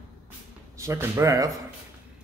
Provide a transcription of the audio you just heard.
Second bath.